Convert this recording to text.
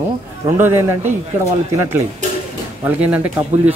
రెండోది ఏంటంటే ఇక్కడ వాళ్ళు తినట్లేదు. వాళ్ళకి ఏంటంటే కప్పులు.